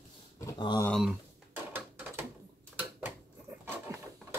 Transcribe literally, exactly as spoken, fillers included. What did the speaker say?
Um,